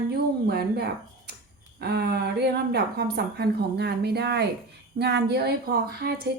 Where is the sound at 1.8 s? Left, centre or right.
Right.